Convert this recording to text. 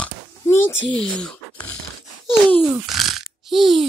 Me too.